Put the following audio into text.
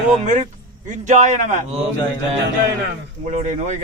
ஓம் மிருத்யுஞ்சாய நம. உங்களுடைய நோய்கள்.